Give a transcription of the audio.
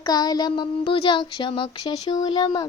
कालमम्बुजाक्षमक्षशूलम।